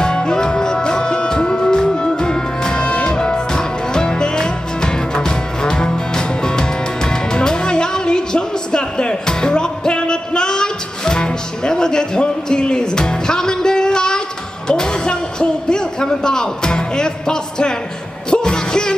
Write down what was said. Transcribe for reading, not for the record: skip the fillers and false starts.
Hear me talking to you. Never stop like that. No, Lee Jones got there, rock pen at night, and she never get home till it's coming daylight. Old Uncle Bill come about 10:30. Pull back in.